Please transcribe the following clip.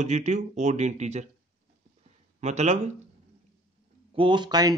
Positive odd integer, मतलब कोस का।